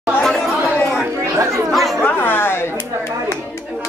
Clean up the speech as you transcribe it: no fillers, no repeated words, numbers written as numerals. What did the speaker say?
All right.